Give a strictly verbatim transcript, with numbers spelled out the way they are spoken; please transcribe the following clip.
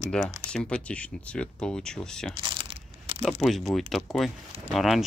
Да, симпатичный цвет получился. Да пусть будет такой, оранжевый.